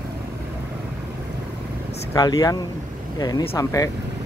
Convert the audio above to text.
Sekalian ya, ini sampai.